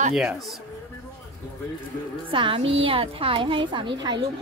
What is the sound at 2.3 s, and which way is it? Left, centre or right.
Speech, right.